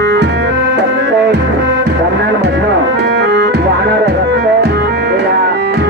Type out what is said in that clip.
प्रत्येक धमन्यांमधनं वाहणारं रक्त हे या.